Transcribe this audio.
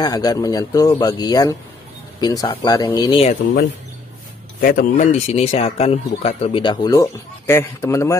Agar menyentuh bagian pin saklar yang ini ya teman-teman. Oke teman-teman, di sini saya akan buka terlebih dahulu. Oke teman-teman,